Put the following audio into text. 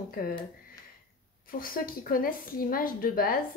Donc, pour ceux qui connaissent l'image de base,